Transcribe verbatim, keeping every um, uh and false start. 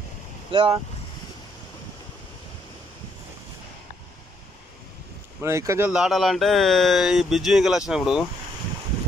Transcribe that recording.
లేదా మనం ఇక్కడి నుంచి దాటాలంటే ఈ బ్రిడ్జి ఇంకా వచ్చినప్పుడు.